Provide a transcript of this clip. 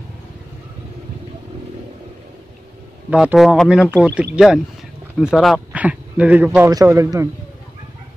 Batuhan kami ng putik dyan. Ang sarap. Naligo pa kami sa ulan nun.